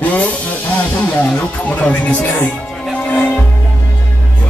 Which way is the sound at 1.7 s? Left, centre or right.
Left.